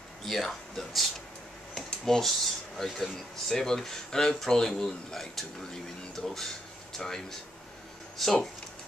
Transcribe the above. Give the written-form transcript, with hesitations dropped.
Yeah, that's most I can say about it, and I probably wouldn't like to live in those times. So.